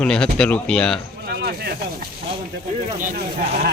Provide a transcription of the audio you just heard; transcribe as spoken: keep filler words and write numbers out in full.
ને સત્તર રૂપિયા.